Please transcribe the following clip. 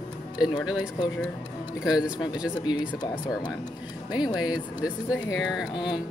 Ignore the lace closure because it's just a beauty supply store one. But anyways, this is the hair.